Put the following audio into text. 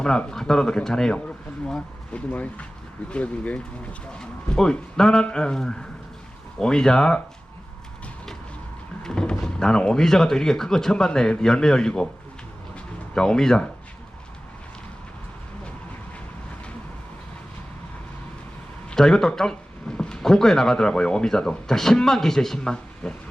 아무나 갖다 놔도 괜찮아요. 오두마이 미끄러진 게. 어이, 나는 오미자. 나는 오미자가 또 이렇게 큰 거 처음 봤네. 열매 열리고. 자, 오미자. 자, 이것도 좀 고가에 나가더라고요. 오미자도. 자, 10만 계세요. 10만. 예.